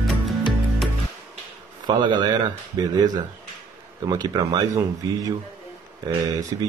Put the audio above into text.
Fala galera, beleza? Estamos aqui para mais um vídeo. Esse vídeo